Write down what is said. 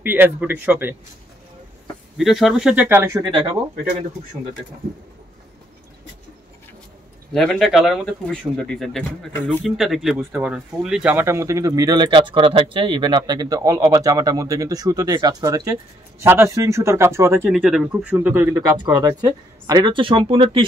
PS boutique শপে। Video সর্বশেষ যে কালেকশনটি দেখাবো এটা কিন্তু খুব সুন্দর, দেখুন ল্যাভেন্ডার কালারের মধ্যে খুবই সুন্দর ডিজাইন। দেখুন এটা লুকিংটা দেখলে বুঝতে পারবেন, ফুললি জামাটার মধ্যে কিন্তু মিডলে কাজ করা থাকছে। ইভেন আপনার কিন্তু অল ওভার জামাটার মধ্যে কিন্তু সুতো দিয়ে কাজ করা থাকছে, সাদা সুইং সুতোর কাজ করা থাকছে। নিচে দেখুন খুব সুন্দর করে কিন্তু কাজ করা থাকছে। আর এটা হচ্ছে সম্পূর্ণ টি